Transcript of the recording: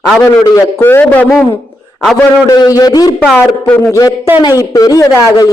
அவனுடைய கோபமும் அவனுடைய எதிர்பார்ப்பும் எத்தனை பெரியதாக.